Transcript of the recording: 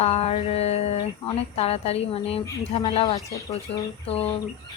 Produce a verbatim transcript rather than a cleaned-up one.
আর অনেক তাড়াতাড়ি, মানে ঝামেলাও আছে প্রচুর তো।